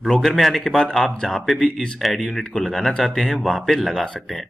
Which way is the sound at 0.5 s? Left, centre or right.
Centre.